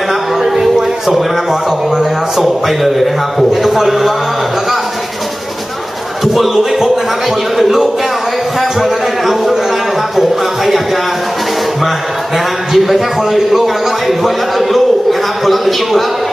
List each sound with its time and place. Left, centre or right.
0.4 s a sound: centre
1.5 s a man's voice: centre
6.2 s speech: centre
6.5 s music: centre
8.5 s a man's voice: centre
12.7 s a man's voice: centre